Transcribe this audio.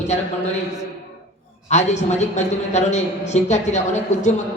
বিচারক মণ্ডলী, আজ এই সামাজিক মাধ্যমের কারণে শিক্ষার্থীরা অনেক উচ্চ।